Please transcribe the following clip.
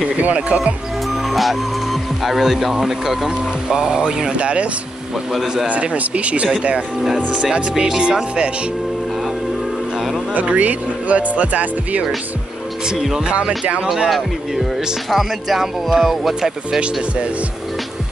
You want to cook them? I really don't want to cook them. Oh, you know what that is? What is that? It's a different species right there. That's the same species. That's a baby sunfish. I don't know. Agreed? Let's ask the viewers. You don't Comment down below. Have any viewers. Comment down below what type of fish this is.